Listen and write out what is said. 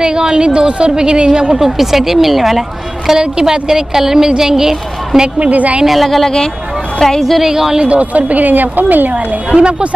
रहेगा ओनली 200 रुपये की रेंज में आपको to piece set ही मिलने वाला है। कलर की बात करें, कलर मिल जाएंगे, नेक में डिजाइन अलग अलग है। प्राइस जो रहेगा ओनली 200 रुपये की रेंज आपको मिलने वाले हैं। ये मैं आपको।